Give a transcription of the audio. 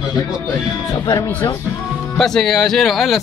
Su permiso. Pase, caballero, a la